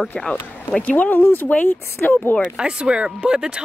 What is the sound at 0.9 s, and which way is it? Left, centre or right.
Speech, left.